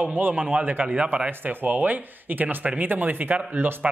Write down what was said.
Un modo manual de calidad para este Huawei y que nos permite modificar los